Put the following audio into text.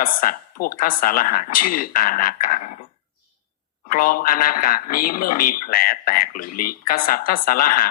กษัตริย์พวกทัสสารหะชื่ออานากะ กลองอนากะนี้เมื่อมีแผลแตกหรือลิกษัตริย์ทัสสารหะ